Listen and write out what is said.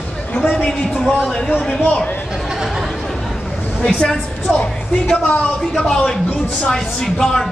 You maybe need to roll a little bit more. Make sense? So think about a good sized cigar.